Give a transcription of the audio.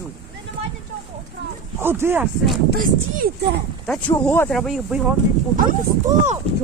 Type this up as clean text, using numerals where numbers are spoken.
Ми не маємо нічого оправити. Ходи, Арсен. Та стійте! Та чого? Треба їх бігом відпугнути. А ну стоп!